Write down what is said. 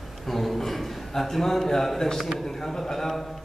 كمان إذا نشتي نحافظ على.